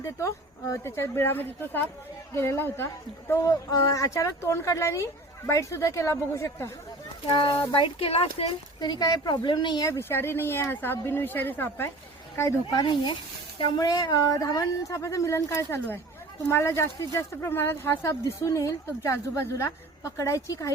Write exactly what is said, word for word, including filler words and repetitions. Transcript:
तो अ, त्याच्या बिळामध्ये तो साप गेलेला होता. तो अ, अचानक तोंड काढला आणि बाईट सुद्धा केला. बघू शकता, बाईट केला असेल तरी काही प्रॉब्लेम नाही आहे. विषारी नाही आहे हा साप, बिनविषारी साप आहे, काही धोका नाही आहे. त्यामुळे अ, धामण सापाचं मिलन काय चालू आहे, तुम्हाला जास्तीत जास्त प्रमाणात हा साप दिसून येईल तुमच्या आजूबाजूला. पकडायची काही.